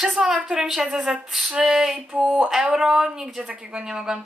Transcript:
Krzesło, na którym siedzę za 3,5 euro, nigdzie takiego nie mogłam.